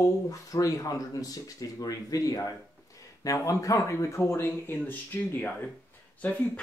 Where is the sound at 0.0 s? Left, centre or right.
Left.